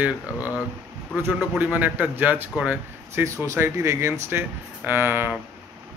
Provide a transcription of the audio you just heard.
প্রচণ্ড পরিমাণে একটা জাজ করায়, সেই সোসাইটির এগেনস্টে।